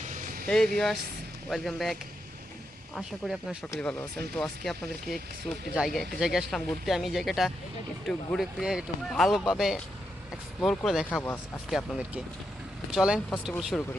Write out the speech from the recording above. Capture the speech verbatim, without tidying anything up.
Hey viewers, welcome back. আশা করি আপনারা সকলেই ভালো আছেন। তো আজকে আপনাদেরকে কিছু একটি জায়গা একটা জায়গায় আসলাম ঘুরতে। আমি জায়গাটা একটু ঘুরে ফিরে একটু ভালোভাবে এক্সপ্লোর করে দেখাবো আজকে আপনাদেরকে। তো চলেন, first of all শুরু করি।